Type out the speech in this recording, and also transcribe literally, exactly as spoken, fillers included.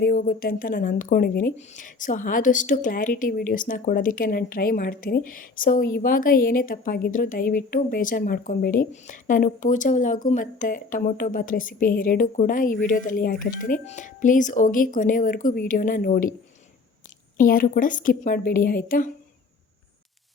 ಹೋಗುತ್ತೆ ಅಂತ ನಾನು ಅಂದ್ಕೊಂಡಿದ್ದೀನಿ. ಸೊ ಆದಷ್ಟು ಕ್ಲಾರಿಟಿ ವೀಡಿಯೋಸ್ನ ಕೊಡೋದಕ್ಕೆ ನಾನು ಟ್ರೈ ಮಾಡ್ತೀನಿ. ಸೊ ಇವಾಗ ಏನೇ ತಪ್ಪಾಗಿದ್ದರೂ ದಯವಿಟ್ಟು ಬೇಜಾರು ಮಾಡ್ಕೊಬೇಡಿ. ನಾನು ಪೂಜಾ ವ್ಲಾಗು ಮತ್ತು ಟೊಮೊಟೊ ಬಾತ್ ರೆಸಿಪಿ ಎರಡೂ ಕೂಡ ಈ ವಿಡಿಯೋದಲ್ಲಿ ಹಾಕಿರ್ತೀನಿ. ಪ್ಲೀಸ್ ಹೋಗಿ ಕೊನೆವರೆಗೂ ವೀಡಿಯೋನ ನೋಡಿ, ಯಾರು ಕೂಡ ಸ್ಕಿಪ್ ಮಾಡಬೇಡಿ, ಆಯಿತಾ?